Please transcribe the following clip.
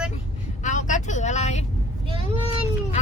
เอาก็ถืออะไร เหลือเงิน